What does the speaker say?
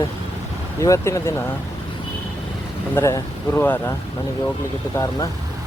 ಇವತ್ತಿನ ದಿನ ಅಂದರೆ ಗುರುವಾರ ನನಗೆ ಹೋಗ್ಲಿಕ್ಕಿದ್ದ ಕಾರಣ.